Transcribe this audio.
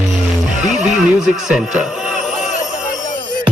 DB Music Center.